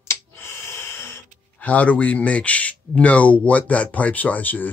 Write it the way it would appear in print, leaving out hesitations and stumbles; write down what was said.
How do we know what that pipe size is?